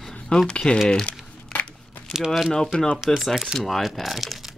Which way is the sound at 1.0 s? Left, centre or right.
Left.